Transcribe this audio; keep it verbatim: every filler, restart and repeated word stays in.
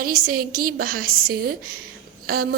Dari segi bahasa, uh,